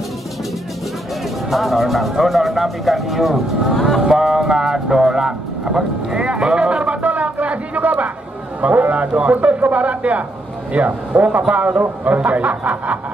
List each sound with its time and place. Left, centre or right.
1.5 s a man's voice: centre; by 11.8 s right
11.8 s a man's voice: right